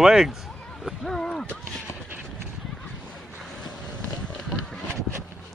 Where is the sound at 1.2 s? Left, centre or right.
Centre.